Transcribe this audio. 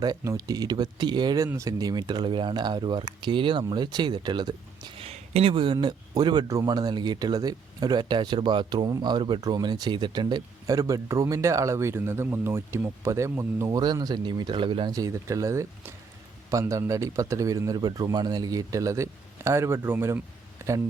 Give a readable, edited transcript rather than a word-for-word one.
127 എന്ന സെൻറ്റിമീറ്റർ അളവിലാണ് ആ ഒരു വർക്ക് ഏരിയ നമ്മൾ ചെയ്തിട്ടുള്ളത്. ഇനി വീണ്ടും ഒരു ബെഡ്റൂമാണ് നൽകിയിട്ടുള്ളത്. ഒരു അറ്റാച്ച്ഡ് ബാത്റൂമും ആ ഒരു ബെഡ്റൂമിന് ചെയ്തിട്ടുണ്ട്. ആ ഒരു ബെഡ്റൂമിന്റെ അളവ് വരുന്നത് 330 300 എന്ന സെൻറ്റിമീറ്റർ അളവിലാണ് ചെയ്തിട്ടുള്ളത്. 12 അടി 10 അടി വരുന്നൊരു ബെഡ്റൂമാണ് നൽകിയിട്ടുള്ളത്. ആ ഒരു ബെഡ്റൂമിലും രണ്ട്